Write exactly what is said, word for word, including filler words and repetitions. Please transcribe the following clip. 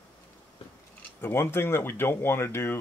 The one thing that we don't want to do